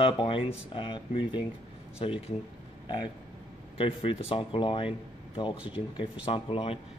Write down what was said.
Turbines moving, so you can go through the sample line, the oxygen can go through the sample line.